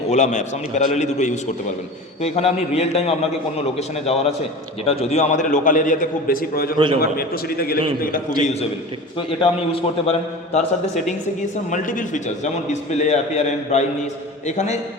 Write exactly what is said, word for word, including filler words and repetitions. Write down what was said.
OLA maps, আপনি parallelly দুটো use করতে পারবেন। তো এখানে আপনি রিয়েল টাইম আপনাকে কোনো লোকেশনে যাওয়ার আছে, যেটা যদিও আমাদের লোকাল এরিয়াতে খুব বেশি প্রয়োজন হয়, বাট মেট্রো সিটিতে গেলে কিন্তু এটা খুবই ইউজেবল। তো এটা আপনি ইউজ করতে পারেন। তার সাথে সেটিংসে গিয়ে sir multiple features, যেমন display, appearance, brightness, এখানে।